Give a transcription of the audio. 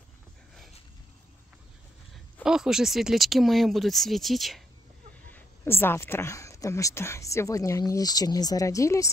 Ох, уже светлячки мои будут светить завтра, потому что сегодня они еще не зародились.